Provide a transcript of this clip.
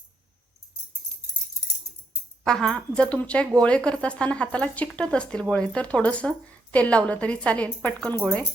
पहा, जर तुमचे गोळे करत असताना हाताला चिकटत असतील गोळे तर थोडंसं तेल लावलं तरी चालेल, पटकन गोळे.